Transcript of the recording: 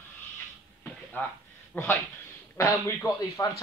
Look at that. Right, we've got these fantastic.